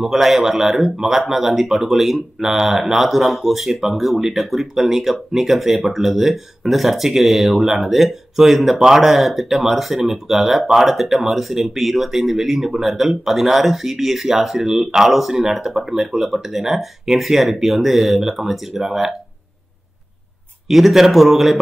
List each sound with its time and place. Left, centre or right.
0.0 s a man's voice: centre
20.6 s a man's voice: centre